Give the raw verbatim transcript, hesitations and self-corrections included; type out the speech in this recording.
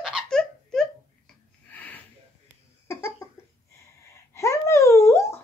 Hello.